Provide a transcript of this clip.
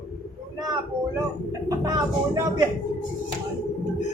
ดูหน้าปูแล้วหน้าปูหน้าเบี้ย